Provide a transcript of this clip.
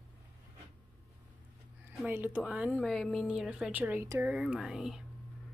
May lutuan, may mini refrigerator, may